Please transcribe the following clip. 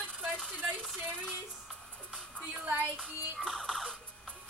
Question, are you serious? Do you like it?